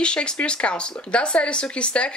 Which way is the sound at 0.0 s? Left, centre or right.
Left.